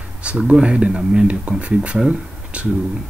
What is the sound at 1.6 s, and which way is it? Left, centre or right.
Speech, right.